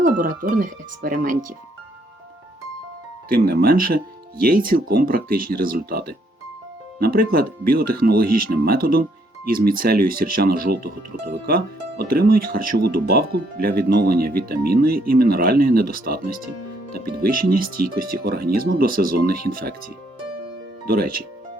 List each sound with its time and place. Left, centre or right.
0.2 s speech: right
3.2 s speech: right